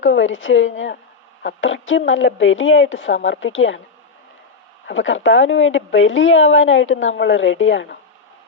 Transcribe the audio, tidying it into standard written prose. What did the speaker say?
വരിച്ചു കഴിഞ്ഞാൽ അത്രയ്ക്കും നല്ല ബലിയായിട്ട് സമർപ്പിക്കുകയാണ്. അപ്പൊ കർത്താവിന് വേണ്ടി ബലിയാവാനായിട്ട് നമ്മൾ റെഡിയാണോ?